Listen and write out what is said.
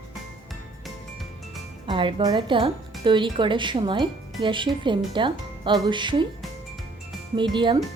আর বড়াটা তৈরি করার সময় গ্যাসের ফ্লেমটা অবশ্যই মিডিয়াম।